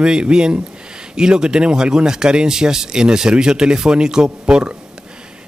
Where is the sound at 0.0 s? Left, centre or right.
Centre.